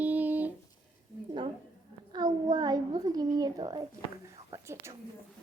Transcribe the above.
No. Ałaj, boli mnie to. Chodź.